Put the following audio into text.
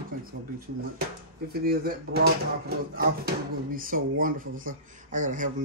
I think it's gonna be too much. If it is, that broth off will be so wonderful. So I gotta have.